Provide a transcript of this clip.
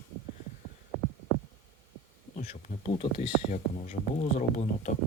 Ну, щоб не плутатись, як воно вже було зроблено, так.